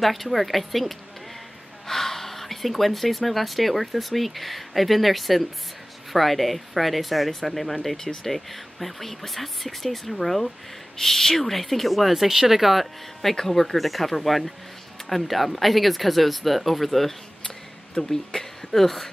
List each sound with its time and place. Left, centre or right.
0.0 s speech: centre
13.2 s speech: centre